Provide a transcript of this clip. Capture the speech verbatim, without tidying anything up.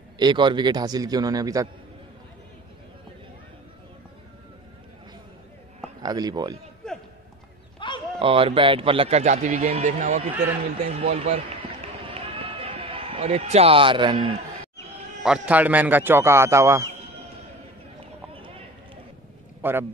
एक और विकेट हासिल की उन्होंने अभी तक। अगली बॉल और बैट पर लगकर जाती हुई गेंद, देखना होगा कितने रन मिलते हैं इस बॉल पर। और ये चार रन और थर्ड मैन का चौका आता हुआ। और अब।